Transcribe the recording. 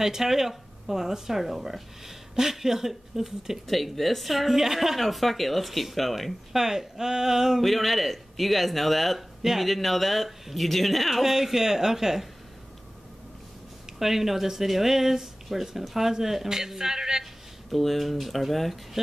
I tell you. Hold on, let's start over. I feel like this is take this start over? Yeah. No, fuck it. Let's keep going. All right. We don't edit. You guys know that. Yeah. If you didn't know that, you do now. Okay. Okay. I don't even know what this video is. We're just going to pause it. And it's Saturday. Balloons are back.